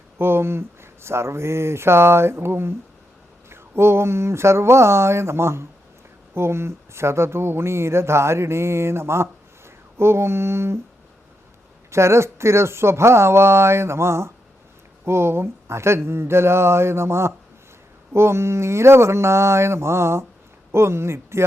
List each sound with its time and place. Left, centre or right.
0.2 s speech: right
11.9 s speech: right